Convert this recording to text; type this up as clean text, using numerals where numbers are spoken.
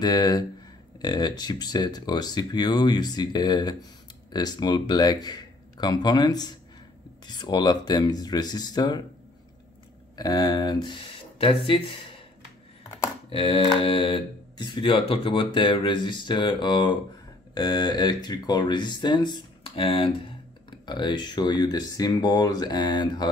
The chipset or CPU, you see the small black components. This all of them is resistor, and that's it. This video I talk about the resistor or electrical resistance, and I show you the symbols and how.